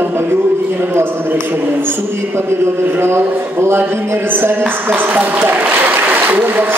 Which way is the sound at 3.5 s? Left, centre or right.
Right.